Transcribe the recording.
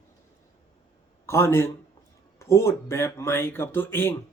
ข้อหนึ่งพูดแบบใหม่กับตัวเอง